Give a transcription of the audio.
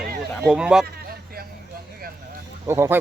กลมบอก โอ้ ของห้อย